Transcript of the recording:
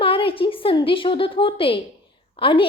मारायची संधी शोधत होते आणि.